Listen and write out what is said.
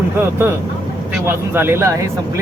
होतं ते वाजून झालेलं आहे, संपले.